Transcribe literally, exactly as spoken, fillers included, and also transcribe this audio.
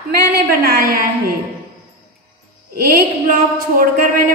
मैंने बनाया है। एक ब्लॉक छोड़कर मैंने।